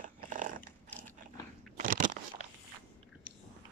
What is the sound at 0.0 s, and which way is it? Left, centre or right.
Dog, right.